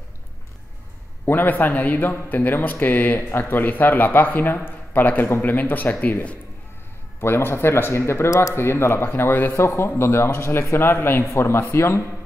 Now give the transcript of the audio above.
Una vez añadido, tendremos que actualizar la página para que el complemento se active. Podemos hacer la siguiente prueba accediendo a la página web de Zoho, donde vamos a seleccionar la información.